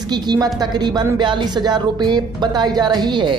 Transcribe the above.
इसकी कीमत तकरीबन 42,000 रुपये बताई जा रही है।